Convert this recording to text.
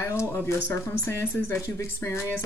Of your circumstances that you've experienced.